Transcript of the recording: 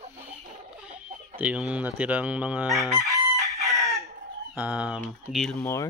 Ito yung natirang mga Gilmore.